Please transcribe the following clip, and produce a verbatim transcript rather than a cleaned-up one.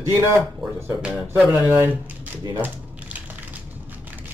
Zadina, or is it seven ninety-nine? seven ninety-nine, Zadina.